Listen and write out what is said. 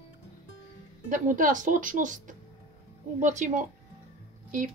Da mu da sočnost, ubacimo i